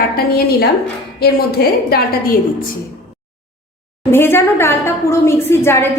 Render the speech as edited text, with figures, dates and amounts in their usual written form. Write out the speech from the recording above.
জারটা নিয়ে নিলাম, এর মধ্যে ডালটা দিয়ে দিচ্ছি। ভেজানো ডালটা পুরো মিক্সির জারে।